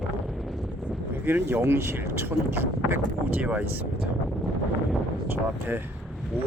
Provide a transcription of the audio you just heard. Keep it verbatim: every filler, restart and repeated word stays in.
여기는 영실 천육백 고지에 와 있습니다. 저 앞에.